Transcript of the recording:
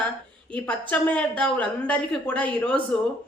ఈ పచ్చ మేధావులందరికీ కూడా ఈరోజు.